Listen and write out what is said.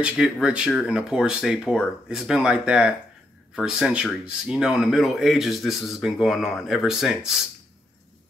Rich get richer and the poor stay poor. It's been like that for centuries. You know, in the Middle Ages, this has been going on ever since.